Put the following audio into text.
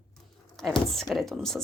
Evet, galeta unumuz hazır.